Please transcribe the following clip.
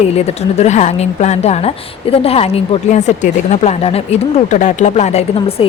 Sale ചെയ്തിട്ടുണ്ട്. ഇതൊരു ഹാങ്ങിങ് പ്ലാന്റ് ആണ്. ഇതെന്റെ ഹാങ്ങിങ് പോട്ടിൽ ഞാൻ സെറ്റ് ചെയ്തേക്കുന്ന പ്ലാന്റ് ആണ്. ഇതും റൂട്ടഡ് ആയിട്ടുള്ള പ്ലാന്റ് ആയിരിക്കും നമ്മൾ സെയിൽ.